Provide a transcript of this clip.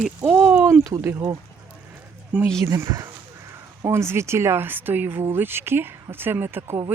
І он туди го. Ми їдемо. Он звідтіля з тої вулички. Оце ми тако.